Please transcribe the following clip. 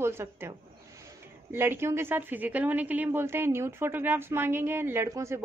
बोल सकते हो। लड़कियों के साथ फिजिकल होने के लिए बोलते हैं, न्यूड फोटोग्राफ्स मांगेंगे, लड़कों से।